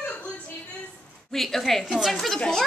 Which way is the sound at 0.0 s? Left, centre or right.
Left.